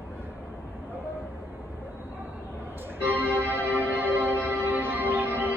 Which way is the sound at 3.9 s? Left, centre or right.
Right.